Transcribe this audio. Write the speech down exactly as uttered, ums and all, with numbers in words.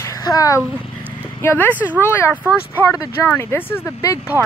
Uh, you know, this is really our first part of the journey. This is the big part.